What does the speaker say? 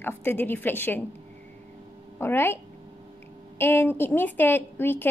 After the reflection. Alright, and it means that we can